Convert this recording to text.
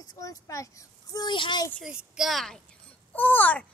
Corn sprouts really high into the sky. Or